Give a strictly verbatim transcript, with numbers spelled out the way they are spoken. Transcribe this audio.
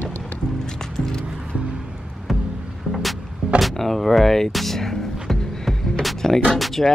All right, time to get the trash.